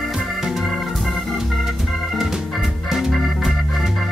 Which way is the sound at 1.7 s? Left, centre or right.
Centre.